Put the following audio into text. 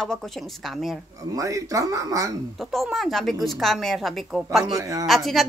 Tawag ko siyang scammer. May tama man. Totoo man, sabi ko scammer, sabi ko. Tama yan. At sinabi